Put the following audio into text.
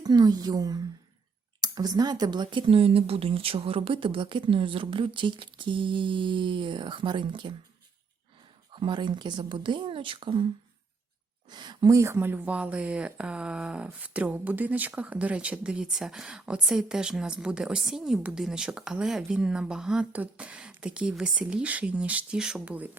Блакитною, ви знаєте, блакитною не буду нічого робити, блакитною зроблю тільки хмаринки. Хмаринки за будиночком. Ми їх малювали в трьох будиночках. До речі, дивіться, оцей теж у нас буде осінній будиночок, але він набагато такий веселіший, ніж ті, що були.